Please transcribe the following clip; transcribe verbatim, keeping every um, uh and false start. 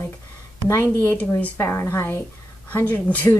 Like ninety-eight degrees Fahrenheit, hundred and two.